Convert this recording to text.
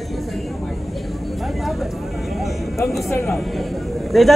Come this side now.